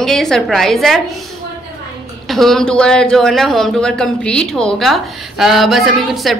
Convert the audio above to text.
ये सरप्राइज़ है। Home tour जो है ना, home tour complete होगा। बस अभी कुछ।